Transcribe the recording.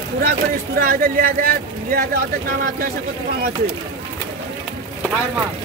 পুরা করিস তোরা, এদের লিয়া যায়, লিয়া যায়, অর্ধেক নাম আছে, আসে কত কম আছে। মায়ের মা।